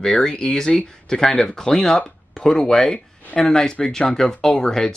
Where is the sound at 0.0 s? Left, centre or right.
Centre.